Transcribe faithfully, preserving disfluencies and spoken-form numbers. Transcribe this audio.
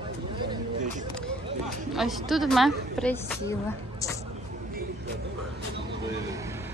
Ось тут ми присіли.